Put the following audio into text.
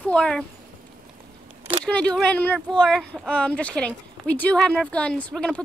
War. We're just gonna do a random Nerf war. Just kidding. We do have Nerf guns. We're gonna put